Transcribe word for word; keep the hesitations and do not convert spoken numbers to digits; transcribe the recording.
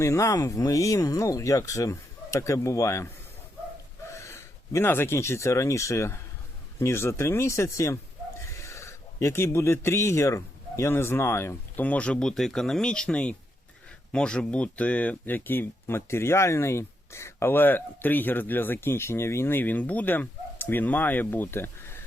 Нам, ми їм, ну як же таке буває. Війна закінчиться раніше, ніж за три місяці. Який буде тригер, я не знаю. То може бути економічний, може бути який матеріальний, але тригер для закінчення війни він буде, він має бути.